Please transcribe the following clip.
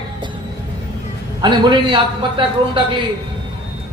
आणि मुलींनी आत्महत्या करून टाकली.